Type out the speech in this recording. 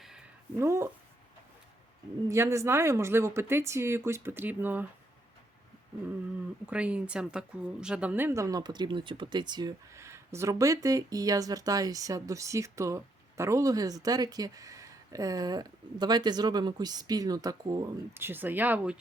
Ну, я не знаю, можливо, петицію якусь потрібно українцям таку вже давним-давно потрібно цю петицію зробити. І я звертаюся до всіх, хто тарологи, езотерики. Давайте зробимо якусь спільну таку чи заяву,